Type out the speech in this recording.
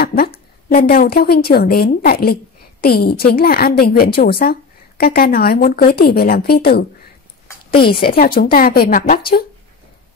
Mạc Bắc, lần đầu theo huynh trưởng đến Đại Lịch, tỷ chính là An Bình huyện chủ sao? Ca ca nói muốn cưới tỷ về làm phi tử, tỷ sẽ theo chúng ta về Mạc Bắc chứ?